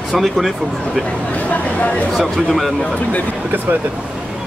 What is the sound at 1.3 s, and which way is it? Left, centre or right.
Speech, left.